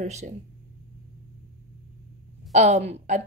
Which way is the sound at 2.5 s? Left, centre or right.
Right.